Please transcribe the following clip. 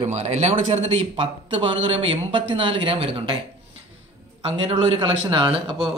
മാല എല്ലാം കൂടെ ചേർന്നിട്ട് ഈ 10 പവൻ എന്ന് പറയുമ്പോൾ 84 ഗ്രാം വരുന്നുണ്ടേ. അങ്ങനെയുള്ള ഒരു കളക്ഷനാണ്. അപ്പോൾ.